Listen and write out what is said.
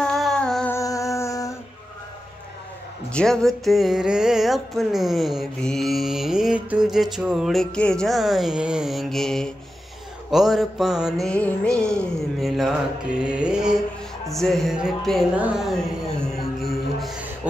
जब तेरे अपने भी तुझे छोड़ के जाएंगे और पानी में मिला के जहर पिलाएंगे।